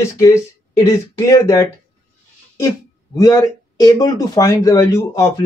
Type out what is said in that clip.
This case, it is clear that if we are able to find the value of